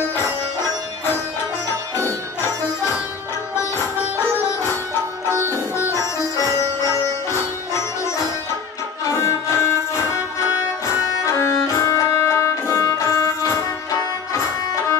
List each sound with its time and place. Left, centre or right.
9.1 s music: left
11.2 s music: left